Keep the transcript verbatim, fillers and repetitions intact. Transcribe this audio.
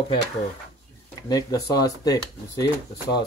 Pepper. Make the sauce thick. You see the sauce.